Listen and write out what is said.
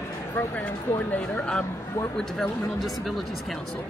Program coordinator. I work with Developmental Disabilities Council.